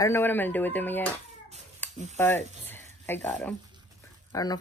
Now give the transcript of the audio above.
I don't know what I'm gonna do with them yet, but I got them. I don't know.